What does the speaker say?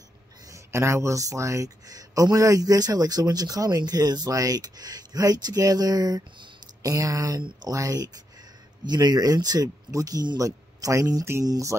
And I was like, oh my god, you guys have like so much in common because like you hike together and like, you know, you're into looking, like finding things.